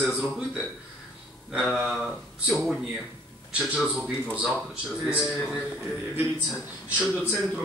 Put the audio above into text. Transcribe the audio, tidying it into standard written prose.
Зробити сьогодні, чи через годину, завтра, через 10 хвилин. Дивіться, щодо центру.